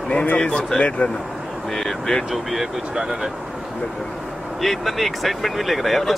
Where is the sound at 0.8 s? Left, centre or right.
Left.